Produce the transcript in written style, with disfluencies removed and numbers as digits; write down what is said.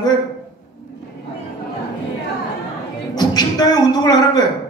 거예요? 국힘당의 운동을 하는 거예요.